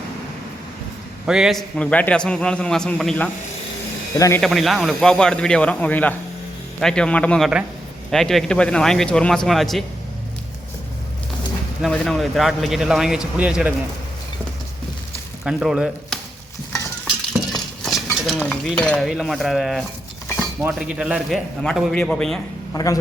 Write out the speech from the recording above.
Okay case, உங்களுக்கு battery assemble பண்ணாலும் சொல்லுங்க, அசம்பிள் பண்ணிக்கலாம். எல்லாம் நீட்டாக பண்ணிடலாம். உங்களுக்கு போக போக அடுத்த வீடியோ வரும். ஓகேங்களா? ஆக்டிவா மாட்டமும் காட்டுறேன். ஆக்டிவா கிட்ட பார்த்தீங்கன்னா வாங்கி வச்சு ஒரு மாதம் மேலே ஆச்சு. எல்லாம் பார்த்தீங்கன்னா உங்களுக்கு த்ராட்டில் கிட்ட எல்லாம் வாங்கி வச்சு புளி வச்சு கிடக்குங்க. கண்ட்ரோலு, உங்களுக்கு வீலில் மாட்டுற மோட்ரு கிட்ட எல்லாம் இருக்குது. அந்த மாட்டை போய் வீடியோ பார்ப்பீங்க. மறக்காம.